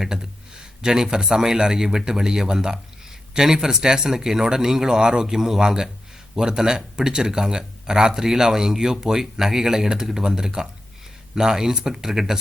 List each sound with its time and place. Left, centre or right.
0.0 s speech: centre
12.0 s speech: centre